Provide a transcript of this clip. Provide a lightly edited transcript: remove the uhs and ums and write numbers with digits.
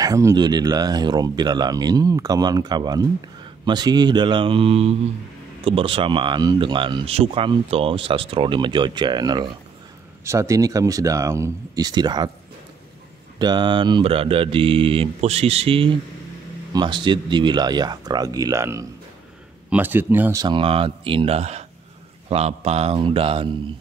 Alhamdulillahirabbil alamin. Kawan-kawan, masih dalam kebersamaan dengan Sukamto Sastrodimardjo Channel. Saat ini kami sedang istirahat dan berada di posisi masjid di wilayah Kragilan. Masjidnya sangat indah, lapang dan